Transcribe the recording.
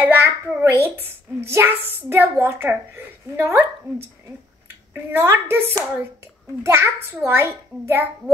Evaporates just the water, not the salt. That's why the